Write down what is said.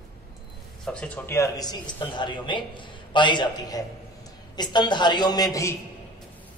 सबसे छोटी आरबीसी स्तनधारियों में पाई जाती है। स्तनधारियों में भी।